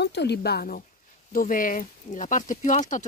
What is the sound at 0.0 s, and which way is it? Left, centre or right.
Speech, left.